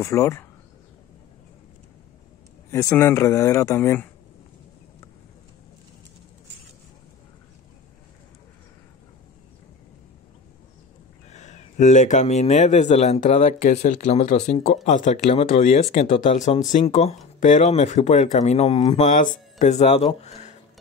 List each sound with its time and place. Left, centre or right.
0.0 s speech: centre
2.7 s speech: centre
11.2 s speech: left